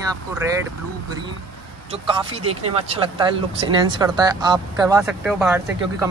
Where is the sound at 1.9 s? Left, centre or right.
Centre.